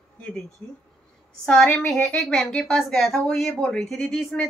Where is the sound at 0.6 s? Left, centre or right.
Left.